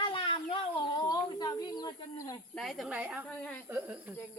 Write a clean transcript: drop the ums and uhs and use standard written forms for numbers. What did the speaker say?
ลามเนาะโอ้โหอุตส่าห์วิ่งมาจนเหนื่อย ไหนตรงไหนเอา ยังไง เออเออเออ